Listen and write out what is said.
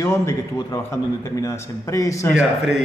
De que estuvo trabajando en determinadas empresas. Mira, Freddy,